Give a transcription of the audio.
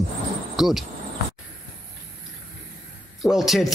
Good. Well, Ted,